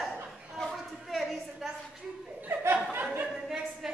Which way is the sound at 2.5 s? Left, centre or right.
Right.